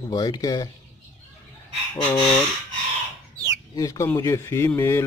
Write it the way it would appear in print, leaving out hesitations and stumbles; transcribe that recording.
White का है और इसका मुझे फीमेल।